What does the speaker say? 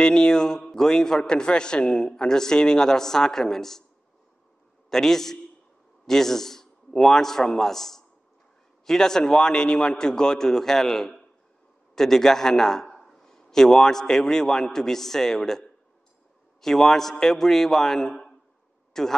Continue going for confession and receiving other sacraments. That is, Jesus wants from us. He doesn't want anyone to go to hell, to the Gehenna. He wants everyone to be saved. He wants everyone to have.